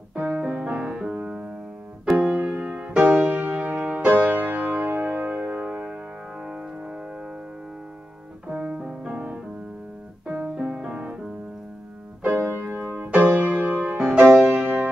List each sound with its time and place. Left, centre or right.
0.3 s music: centre
3.2 s music: right
8.5 s music: centre
10.2 s keyboard: right
12.3 s keyboard: right
12.6 s music: right
13.9 s music: centre